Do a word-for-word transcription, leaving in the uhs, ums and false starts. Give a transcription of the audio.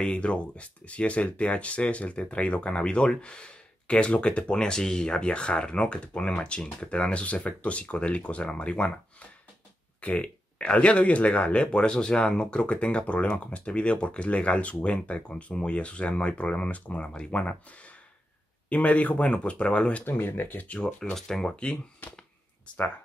Este, si es el T H C, es el tetrahidrocannabinol, que es lo que te pone así a viajar, ¿no? Que te pone machín, que te dan esos efectos psicodélicos de la marihuana. Que al día de hoy es legal, ¿eh? Por eso, o sea, no creo que tenga problema con este video, porque es legal su venta, el consumo y eso, o sea, no hay problema, no es como la marihuana. Y me dijo, bueno, pues pruébalo esto y miren, de aquí yo los tengo aquí. Está.